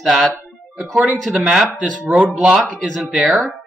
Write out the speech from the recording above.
That according to the map, this roadblock isn't there.